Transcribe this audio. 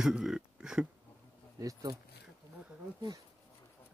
Listo.